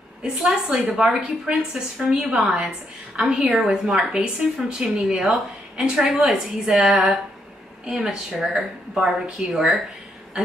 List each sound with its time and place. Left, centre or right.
0.2 s a woman's voice: centre
6.8 s a woman's voice: centre